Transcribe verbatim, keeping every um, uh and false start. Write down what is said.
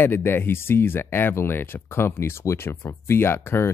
Added that he sees an avalanche of companies switching from fiat currency.